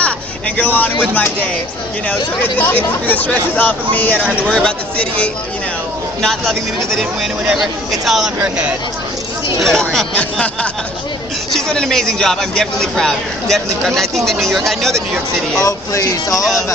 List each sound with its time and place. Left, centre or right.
0.6 s speech: centre
6.2 s speech: centre
9.6 s speech: centre
15.6 s speech: left